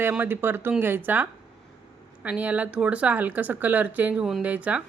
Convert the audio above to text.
यामध्ये परतून घ्यायचा आणि याला थोडंसं हलकंसं कलर चेंज होऊन द्यायचा.